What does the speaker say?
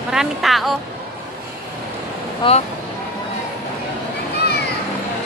Maraming tao. Oh.